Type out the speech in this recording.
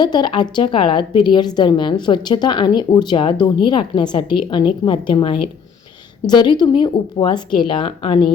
तर आजच्या काळात पिरियड्स दरम्यान स्वच्छता आणि ऊर्जा दोन्ही राखण्यासाठी अनेक माध्यमं आहेत. जरी तुम्ही उपवास केला आणि